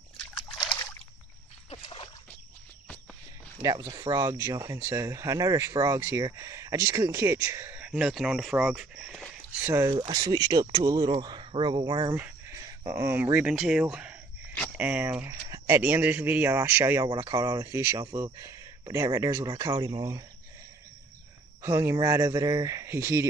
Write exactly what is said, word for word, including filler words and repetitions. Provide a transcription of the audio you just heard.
That was a frog jumping, so I know there's frogs here. I just couldn't catch nothing on the frog. So I switched up to a little rubber worm, um, ribbon tail. And at the end of this video, I'll show y'all what I caught all the fish off of. But that right there's what I caught him on. Hung him right over there. He hit it.